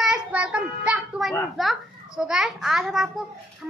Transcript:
Guys, welcome back to my new vlog. So guys, आज हम आपको।